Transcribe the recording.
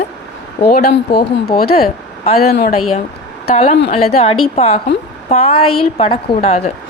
ஓடம் போகும்போது அதனுடைய தளம் அல்லது அடிப்பாகம் பாறையில் படக்கூடாது.